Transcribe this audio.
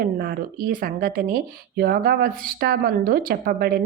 ఉన్నారు. ఈ సంగతిని యోగ వశిష్ఠమందు చెప్పబడిన.